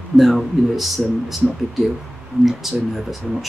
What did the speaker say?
Now, you know, it's not a big deal. I'm not so nervous, I'm not